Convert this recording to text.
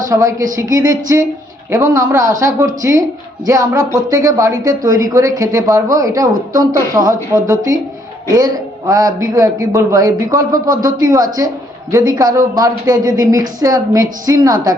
সবাইকে শিখিয়ে দিচ্ছি এবং আমরা আশা করছি যে আমরা প্রত্যেকে বাড়িতে তৈরি করে খেতে পারবো। এটা অত্যন্ত সহজ পদ্ধতি। এর কী বলবো, এর বিকল্প পদ্ধতিও আছে। যদি কারো বাড়িতে যদি মিক্সার মেশিন না থাকে।